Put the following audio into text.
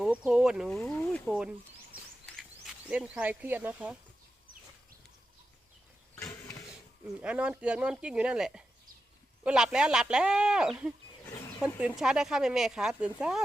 โอ้โพนโอ้ยโพน เล่นคลายเครียดนะคะ อ่ะนอนเกลือกนอนกิ้งอยู่นั่นแหละ โอ้หลับแล้วหลับแล้ว คนตื่นเช้าได้ค่ะแม่แม่ๆค่ะตื่นเช้า